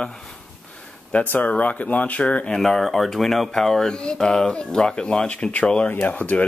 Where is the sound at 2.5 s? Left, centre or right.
Centre; by 5.9 s left.